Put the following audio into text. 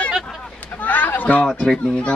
ก็ทริปนี้ก็